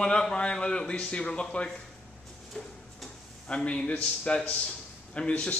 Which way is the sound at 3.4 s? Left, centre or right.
Left.